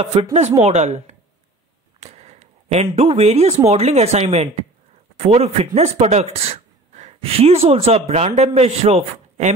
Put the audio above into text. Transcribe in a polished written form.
A fitness model and do various modeling assignment for fitness products. She is also a brand ambassador of